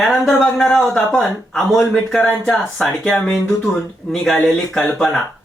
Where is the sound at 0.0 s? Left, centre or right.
Centre.